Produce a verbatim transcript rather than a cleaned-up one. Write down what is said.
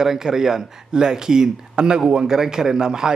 Garan karayaan, laakiin annagu waan garan karaynaa maxaa.